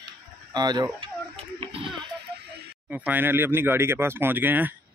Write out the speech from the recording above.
आ जाओ। फाइनली अपनी गाड़ी के पास पहुंच गए हैं।